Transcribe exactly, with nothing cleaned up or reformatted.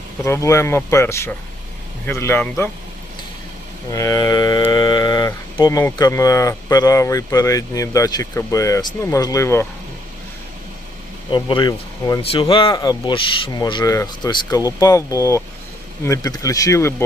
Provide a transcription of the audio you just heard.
Проблема перша. Гірлянда. Е, Помилка на правий передній датчик А Б С. Ну, можливо, обрив ланцюга, або ж, може, хтось колупав, бо не підключили, бо.